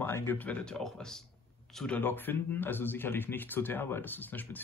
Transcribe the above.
Eingibt, werdet ihr auch was zu der Lok finden. Also sicherlich nicht zu der, weil das ist eine spezielle.